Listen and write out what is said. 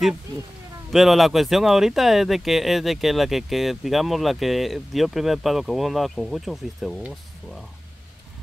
Sí, pero la cuestión ahorita es de que la que digamos, la que dio el primer paso que vos andabas con Jucho fuiste vos. Wow.